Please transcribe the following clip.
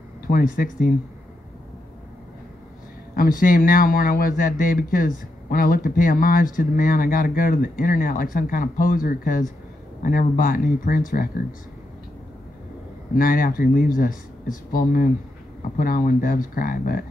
2016. I'm ashamed now more than I was that day because when I look to pay homage to the man, I got to go to the internet like some kind of poser because I never bought any Prince records. The night after he leaves us, it's full moon. I put on When Doves Cry, but